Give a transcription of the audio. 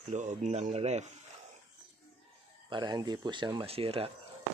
Loob ng ref para hindi po siya masira.